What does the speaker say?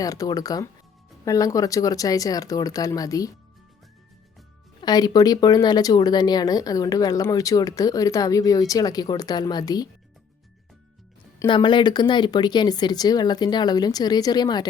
ചേർത്ത് കൊടുക്കാം. വെള്ളം കുറച്ച് കുറച്ചായി ചേർത്ത് കൊടുത്താൽ മതി. അരിപ്പൊടി ഇപ്പോഴും നല്ല ചൂട് തന്നെയാണ്. അതുകൊണ്ട് വെള്ളം ഒഴിച്ചു കൊടുത്ത് ഒരു തവി ഉപയോഗിച്ച് ഇളക്കി കൊടുത്താൽ മതി. നമ്മൾ എടുക്കുന്ന അരിപ്പൊടിക്ക് അനുസരിച്ച് വെള്ളത്തിന്റെ അളവിലും ചെറിയ ചെറിയ മാറ്റം.